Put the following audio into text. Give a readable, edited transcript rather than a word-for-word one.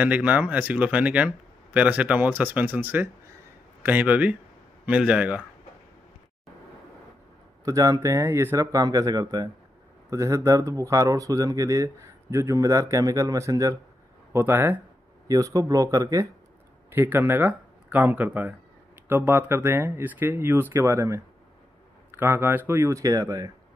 Generic नाम aceclofenac and paracetamol suspension से कहीं पर भी मिल जाएगा। तो जानते हैं ये सिरप काम कैसे करता है। तो जैसे दर्द, बुखार और सूजन के लिए जो जिम्मेदार केमिकल मैसेंजर होता है, ये उसको ब्लॉक करके ठीक करने का काम करता है। तो अब बात करते हैं इसके यूज़ के बारे में, कहाँ कहाँ इसको यूज किया जाता है।